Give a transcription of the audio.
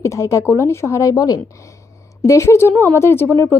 বিধায়িকা কল্যাণী সাহারায় বলেন, দেশের জন্য আমাদের জীবনের।